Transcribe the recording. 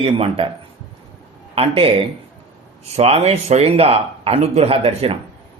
అంటారు. అంటే స్వామి స్వయంగా అనుగ్రహ దర్శనం.